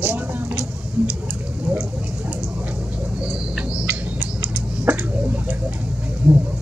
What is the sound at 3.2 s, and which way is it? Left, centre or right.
Bird, centre.